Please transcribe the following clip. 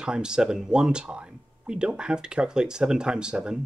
Times 7 one time, we don't have to calculate 7 times 7.